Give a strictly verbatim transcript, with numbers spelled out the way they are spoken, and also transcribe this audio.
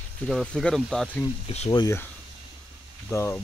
Figure figure um ta thing ki so ye. The.